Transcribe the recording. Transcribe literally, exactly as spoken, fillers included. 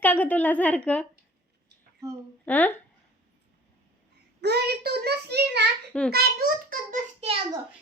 का ग तुला सारखं? हो. हा. घरी तू नसली ना, हम्म. काय बी उचकत बसते अगं.